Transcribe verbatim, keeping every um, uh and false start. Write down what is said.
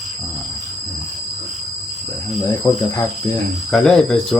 อ่าไปทางไหนคนกระทักเด้ ก็เลยไปส